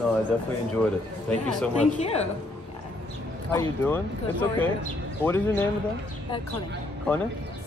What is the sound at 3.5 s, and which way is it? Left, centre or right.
Speech, centre.